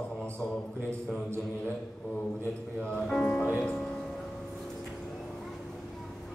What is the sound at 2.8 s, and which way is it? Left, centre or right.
Speech, centre.